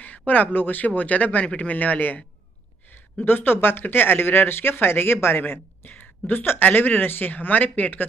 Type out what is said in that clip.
और आप लोगों को इसके बहुत ज़्यादा बेनिफिट मिलने वाले हैं। दोस्तों बात करते हैं एलोवेरा रस के फ़ायदे के बारे में। दोस्तों एलोवेरा रस से हमारे पेट का